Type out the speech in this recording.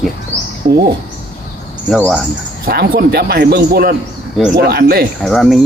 7 โอ้ แล้วว่านะ สามคนจับมาให้เบิ่งผู้ละ เออ ผู้ละอันเลย ให้ว่าไม่